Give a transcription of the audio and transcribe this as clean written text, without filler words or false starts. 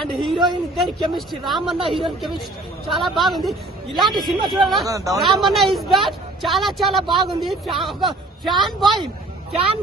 And heroine ఇద్దరి chemistry, Ramanna heroine chemistry చాలా బాగుంది. ఇలాంటి సినిమా చూడాలన్నా రామన్న is back. చాలా చాలా బాగుంది. Fan boy.